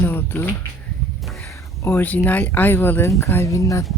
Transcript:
Olduğu orijinal Ayvalık'ın kalbinin attığı.